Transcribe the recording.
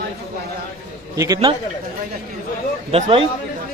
ये कितना? 10 बाई।